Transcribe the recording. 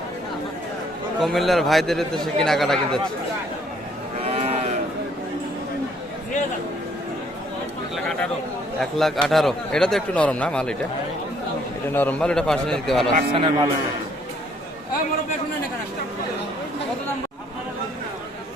কুমিল্লার ভাইদের উদ্দেশ্যে কেনাকাটা কিন্তু হচ্ছে। 1,18,000। এটা তো একটু নরম না মাল? এটা এটা নরম মাল, এটা পার্সেন্ট দিতে ভালো আছে। পার্সেন্টের ভালো।